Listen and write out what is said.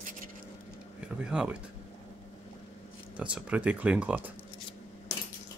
Here we have it. That's a pretty clean cut.